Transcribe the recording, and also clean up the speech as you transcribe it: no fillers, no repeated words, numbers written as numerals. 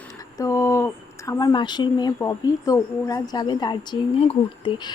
তো আমার মাসির মেয়ে ববি, তো ওরা যাবে দার্জিলিংয়ে ঘুরতে।